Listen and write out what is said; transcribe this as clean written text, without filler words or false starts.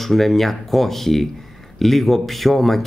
μια κόχη λίγο πιο.